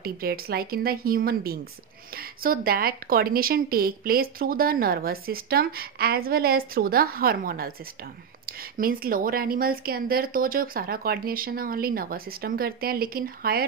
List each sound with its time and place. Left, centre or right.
0.0 s a woman's voice: right